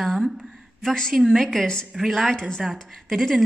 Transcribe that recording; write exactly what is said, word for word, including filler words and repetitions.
Vaccine makers realized that they didn't.